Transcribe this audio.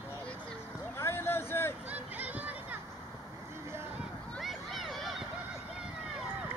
Ga je, Lucy?